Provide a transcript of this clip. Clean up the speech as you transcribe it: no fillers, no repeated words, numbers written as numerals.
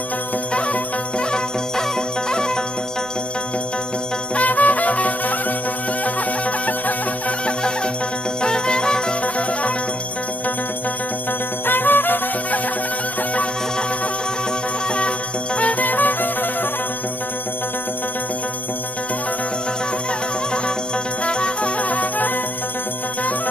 (no speech)